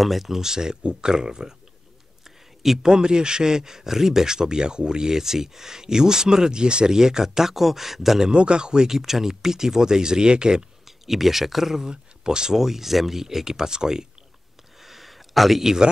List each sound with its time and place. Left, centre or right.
0.0 s speech: centre
0.4 s speech: centre
2.2 s a sound: centre
2.8 s speech: right
7.0 s speech: centre
8.3 s speech: right
8.8 s speech: centre; by 10.6 s right
10.9 s speech: centre
11.9 s speech: right
12.5 s speech: centre
14.8 s a sound: centre
15.6 s speech: centre